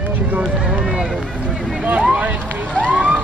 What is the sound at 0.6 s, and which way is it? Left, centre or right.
Run, centre.